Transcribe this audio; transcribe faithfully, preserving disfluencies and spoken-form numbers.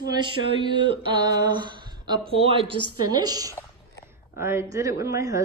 I want to show you uh, a pole I just finished. I did it with my husband.